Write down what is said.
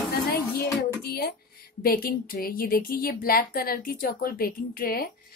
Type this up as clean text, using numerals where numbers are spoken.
ये होती है बेकिंग ट्रे। ये देखिए, ये ब्लैक कलर की चौकोर बेकिंग ट्रे है।